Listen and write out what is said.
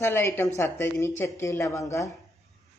ಮಸಾಲೆ ಐಟಮ್ಸ್ ಹಾಕ್ತಾಯಿದ್ದೀನಿ. ಚಕ್ಕೆ, ಲವಂಗ.